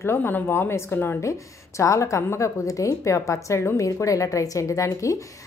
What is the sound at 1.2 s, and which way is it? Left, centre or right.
A woman's voice, left.